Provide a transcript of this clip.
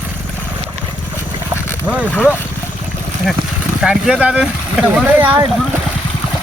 ఓ, ఇప్పుడు. కనికేతాడు.